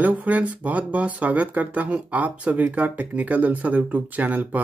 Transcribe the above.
Hello friends, बहुत बहुत स्वागत करता हूं आप सभी का technical Dilshad YouTube channel पर।